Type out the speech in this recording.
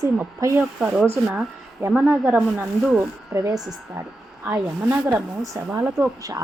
31 రోజున యమనగరమునందు ప్రవేశిస్తాడు. ఆ యమనగరము శవాలతో.